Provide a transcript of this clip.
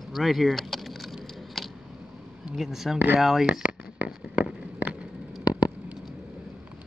Right here. I'm getting some galleys.